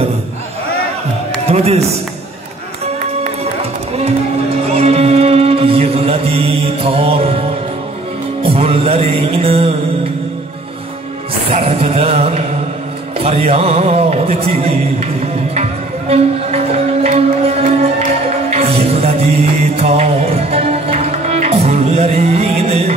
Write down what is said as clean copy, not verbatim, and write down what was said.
Do this. Yig'ladi tor qo'llaringni zarbidan faryod etib. Yig'ladi tor qo'llaringni.